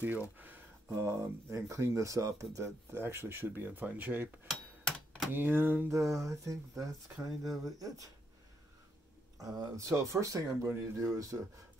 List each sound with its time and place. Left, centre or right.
0.9 s speech: right
3.1 s speech: right
4.5 s a sound: centre
5.3 s speech: right
5.9 s speech: right
7.2 s speech: centre
9.4 s speech: right